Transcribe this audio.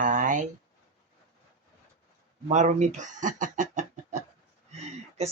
Ay marumi pa.